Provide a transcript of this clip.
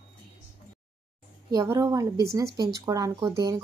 ఎవరో వాళ్ళ బిజినెస్ పెంచుకోవడానికో దేనికో.